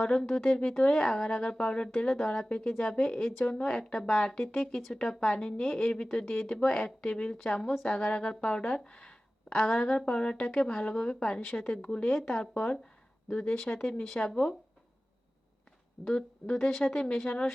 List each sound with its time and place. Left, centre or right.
0.0 s speech: centre
14.2 s speech: left
16.1 s speech: centre